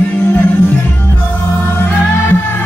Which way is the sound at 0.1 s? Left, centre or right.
Left.